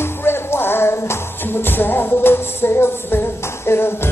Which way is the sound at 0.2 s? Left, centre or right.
Left.